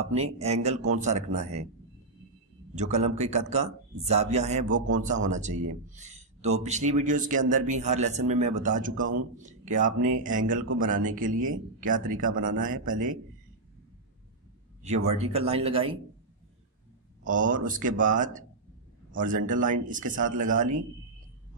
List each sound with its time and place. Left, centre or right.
0.1 s speech: centre
2.7 s speech: right
15.0 s speech: centre
17.2 s speech: right